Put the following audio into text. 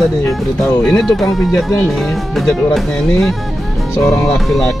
Tadi beritahu, ini tukang pijatnya nih, pijat uratnya ini seorang laki-laki.